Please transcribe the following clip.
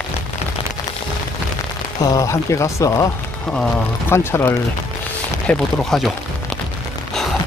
함께 가서 관찰을 해보도록 하죠.